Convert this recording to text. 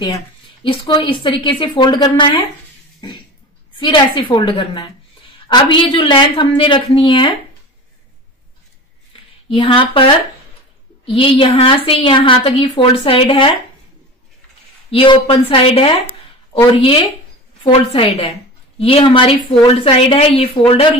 हैं। इसको इस तरीके से फोल्ड करना है, फिर ऐसे फोल्ड करना है। अब ये जो लेंथ हमने रखनी है यहां पर, ये यहां से यहां तक ये फोल्ड साइड है, ये ओपन साइड है और ये फोल्ड साइड है। ये हमारी फोल्ड साइड है, ये फोल्ड है और।